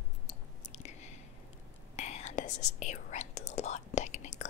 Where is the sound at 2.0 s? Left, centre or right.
Left.